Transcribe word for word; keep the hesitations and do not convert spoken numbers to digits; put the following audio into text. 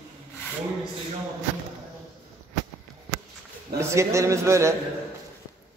Bisikletlerimiz böyle.